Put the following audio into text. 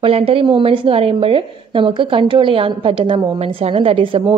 Voluntary movements എന്ന് പറയുമ്പോൾ നമുക്ക് കൺട്രോൾ ചെയ്യാൻ പറ്റുന്ന മൂവ്മെൻറ്റ്സ് ആണ്. That is.